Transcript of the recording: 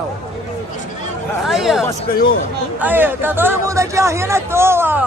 Aí, ó. O Vasco ganhou. Aí, tá todo mundo aqui, ó, rindo à toa, ó.